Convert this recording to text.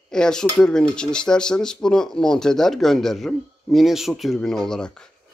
Eğer su türbini için isterseniz bunu monte eder gönderirim. Mini su türbini olarak.